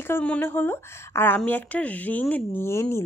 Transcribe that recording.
মনে হলো, আর আমি একটা রিং নিয়ে নিলাম।